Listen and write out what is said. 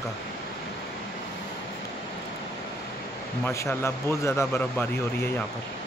का। माशाल्लाह बहुत ज़्यादा बर्फ़बारी हो रही है यहाँ पर।